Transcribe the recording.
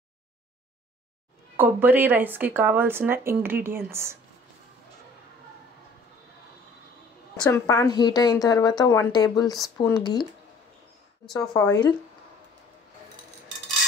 కొబ్బరి రైస్కి కావాల్సిన ఇంగ్రీడియంట్స్: కొంచెం పాన్ హీట్ అయిన తర్వాత 1 tablespoon ghee, of oil.